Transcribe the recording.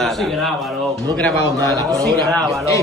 Sí graba, loco. No he grabado nada. Sí graba, loco.